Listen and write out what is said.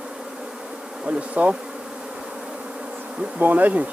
Olha só. Muito bom, né, gente?